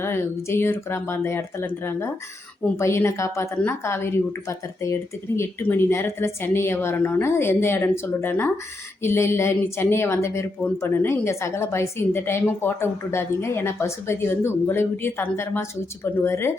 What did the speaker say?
விஜயும் இருக்கிறான்பா அந்த இடத்துலன்றாங்க. உன் பையனை காப்பாற்றணுன்னா காவேரி வீட்டு பத்திரத்தை எடுத்துக்கின்னு 8 மணி நேரத்தில் சென்னையை வரணும்னு எந்த இடம்னு சொல்லுடானா, இல்லை இல்லை நீ சென்னையை வந்த பேர் ஃபோன் பண்ணுன்னு. இங்கே சகல பாய்ஸு இந்த டைமும் கோட்டை விட்டுடாதீங்க, ஏன்னா பசுபதி வந்து உங்களை விடிய தந்திரமாக சூழ்ச்சி பண்ணுவார்.